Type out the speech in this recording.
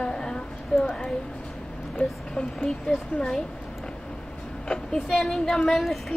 After I just complete this night. He's sending the man.